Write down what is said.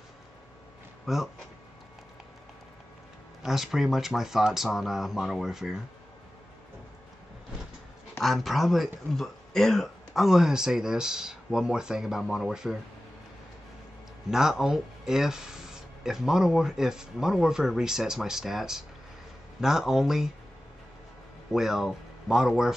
Well, that's pretty much my thoughts on Modern Warfare. I'm going to say this one more thing about Modern Warfare. Not only if Modern Warfare resets my stats, not only will Modern